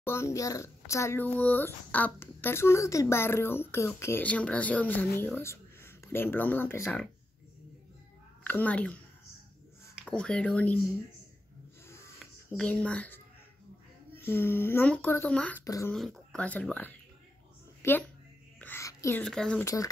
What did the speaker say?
Voy a enviar saludos a personas del barrio, creo que siempre han sido mis amigos. Por ejemplo, vamos a empezar con Mario, con Jerónimo, ¿quién más? No me acuerdo más, pero somos en casa del barrio. Bien, y suscríbanse mucho al